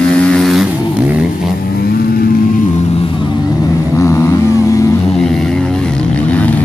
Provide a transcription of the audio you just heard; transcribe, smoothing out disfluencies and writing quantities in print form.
(no speech)